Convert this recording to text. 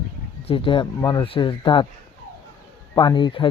যেটা মানুষের দাঁত পানি খাই।